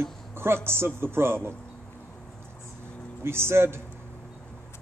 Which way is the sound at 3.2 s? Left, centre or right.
Right.